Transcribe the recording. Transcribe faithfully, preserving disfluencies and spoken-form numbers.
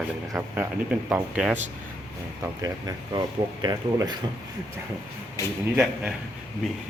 เลยนะครับอ่ะอันนี้เป็นเตาแก๊สเอ่อเตาแก๊สนะก็พวกแก๊สพวกอะไรก็จะอยู่ในนี้แหละนะมี